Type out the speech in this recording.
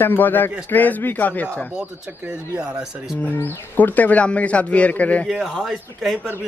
बहुत ज़्यादा क्रेज भी काफ़ी अच्छा है, बहुत अच्छा क्रेज भी आ रहा है सर इसमें। कुर्ते पजामे के साथ वियर कर रहे हैं ये। हाँ, इस पे कहीं पर भी।